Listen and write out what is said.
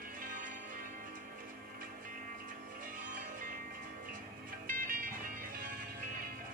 (no speech)